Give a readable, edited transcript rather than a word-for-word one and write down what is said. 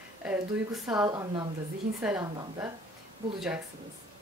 Duygusal anlamda, zihinsel anlamda bulacaksınız.